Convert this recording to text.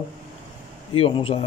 Y vamos a